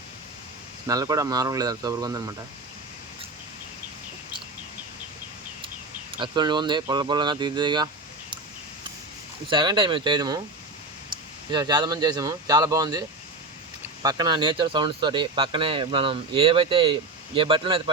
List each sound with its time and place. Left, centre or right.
0.9 s speech: centre
6.1 s speech: centre
9.5 s speech: centre
11.5 s speech: centre